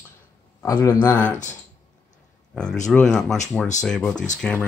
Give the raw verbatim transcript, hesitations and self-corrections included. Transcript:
Other than that, uh, there's really not much more to say about these cameras.